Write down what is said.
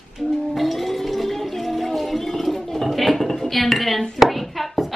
Okay, and then 3 cups